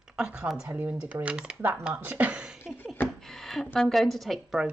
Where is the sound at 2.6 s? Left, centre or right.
Left.